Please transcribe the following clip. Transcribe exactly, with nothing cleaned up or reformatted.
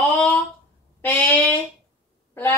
Ob, peb, plaub.